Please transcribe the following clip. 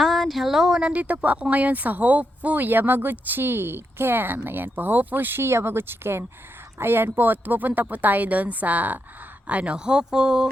Hello, nandito po ako ngayon sa Hofu Yamaguchi Ken. Ayan po, Hofu Shi Yamaguchi Ken. Ayan po, pupunta po tayo doon sa Hofu.